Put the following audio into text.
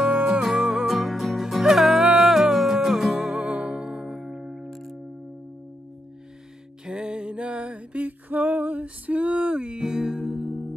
Oh, can I be close to you?